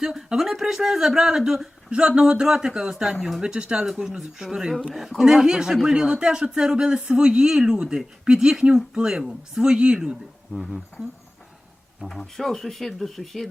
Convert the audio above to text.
А вони прийшли, забрали до жодного дротика останнього, вичищали кожну шпаринку. І найгірше боліло те, що це робили свої люди під їхнім впливом. Свої люди. Йшов сусід до сусіда.